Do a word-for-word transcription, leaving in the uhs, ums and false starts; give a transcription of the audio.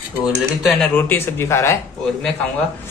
तो ललित तो है ना रोटी सब्जी खा रहा है और मैं खाऊंगा।